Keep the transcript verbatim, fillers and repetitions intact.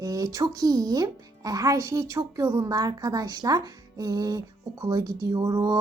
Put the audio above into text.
Ee, çok iyiyim. Ee, her şey çok yolunda arkadaşlar. Ee, okula gidiyorum.